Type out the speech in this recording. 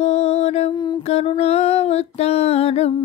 घोरं करुणावतारं।